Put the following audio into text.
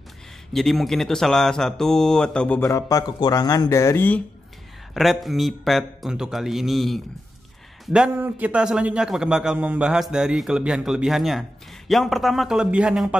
Jadi mungkin itu salah satu atau beberapa kekurangan dari Redmi Pad untuk kali ini. Dan kita selanjutnya bakal membahas dari kelebihan-kelebihannya. Yang pertama, kelebihan yang paling